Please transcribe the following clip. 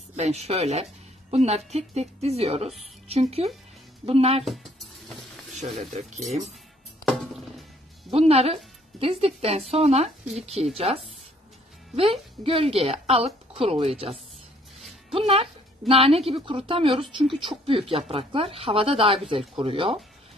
Ben şöyle bunları tek tek diziyoruz. Çünkü bunlar şöyle dökeyim. Bunları dizdikten sonra yıkayacağız ve gölgeye alıp kurulayacağız. Bunlar nane gibi kurutamıyoruz çünkü çok büyük yapraklar. Havada daha güzel kuruyor.